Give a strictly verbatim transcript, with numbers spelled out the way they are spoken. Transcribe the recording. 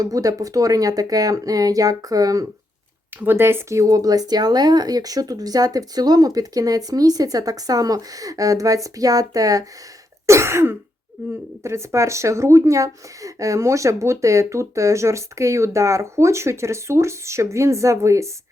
Буде повторення таке, е, як е, в Одеській області, але якщо тут взяти в цілому під кінець місяця, так само е, двадцять п'яте тридцять перше грудня, е, може бути тут жорсткий удар. Хочуть ресурс, щоб він завис.